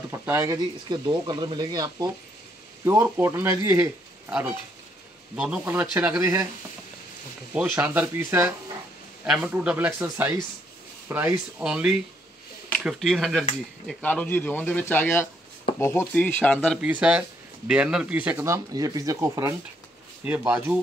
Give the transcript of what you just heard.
दुपट्टा आएगा जी। इसके दो कलर मिलेंगे आपको। प्योर कॉटन है जी ये। आलो जी, दोनों कलर अच्छे लग रहे हैं। बहुत शानदार पीस है। M to XXL size, price only 1500 जी। एक आलो जी, रियोन दे विच आ गया, बहुत ही शानदार पीस है, डिजाइनर पीस एकदम। ये पीस देखो, फ्रंट, ये बाजू।